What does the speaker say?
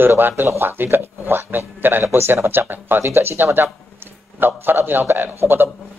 Interval tức là khoảng tin cậy, khoảng này, cái này là percent là phần trăm này, khoảng tin cậy 95%. Đọc phát âm thì nào kệ, không quan tâm.